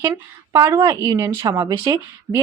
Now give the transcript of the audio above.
Parua union সমাবেশে।